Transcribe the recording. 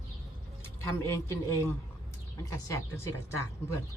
ทำเองกินเอง มันก็แซ่บจังสิละจ้าเพื่อน